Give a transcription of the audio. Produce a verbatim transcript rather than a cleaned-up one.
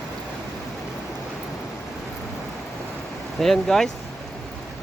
Ayan guys.